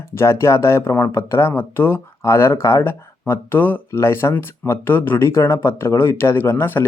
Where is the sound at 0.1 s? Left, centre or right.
Left.